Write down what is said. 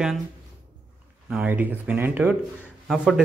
Now ID has been entered. Now for